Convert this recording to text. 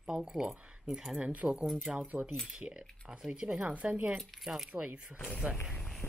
包括你才能坐公交、坐地铁啊，所以基本上3天就要做一次核酸。